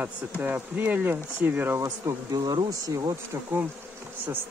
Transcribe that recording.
15 апреля, северо-восток Беларуси, вот в таком состоянии.